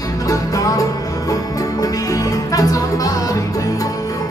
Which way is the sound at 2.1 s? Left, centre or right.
Left.